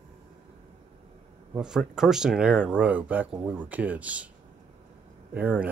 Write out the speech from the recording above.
My friend Kirston and Aaron Rowe, back when we were kids, Aaron